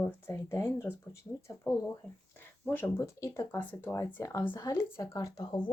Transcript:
В цей день розпочнуться пологи. Може бути і така ситуація. А взагалі ця карта говорить.